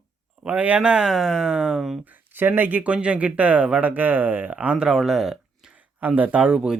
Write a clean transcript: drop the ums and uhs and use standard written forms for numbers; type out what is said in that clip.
ஏன்னா சென்னைக்கு கொஞ்சம் கிட்ட வடக்க ஆந்திராவில் அந்த தாழ்வு பகுதி.